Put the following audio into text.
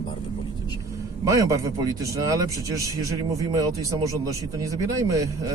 Barwy polityczne. Mają barwę polityczną, ale przecież jeżeli mówimy o tej samorządności, to nie zabierajmy